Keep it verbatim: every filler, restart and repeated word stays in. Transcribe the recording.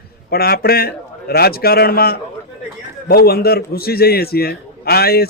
પણ આપણે રાજકારણમાં બહુ અંદર ઘૂસી જઈએ છીએ. આ એ.